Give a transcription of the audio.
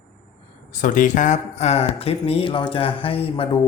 สวัสดีครับคลิปนี้เราจะให้มาดู